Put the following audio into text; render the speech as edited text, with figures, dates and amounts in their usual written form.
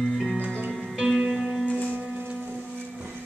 (no speech)